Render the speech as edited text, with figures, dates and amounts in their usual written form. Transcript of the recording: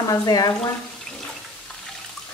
Más de agua.